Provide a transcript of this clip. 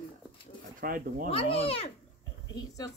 I tried the one on. One hand. He's just.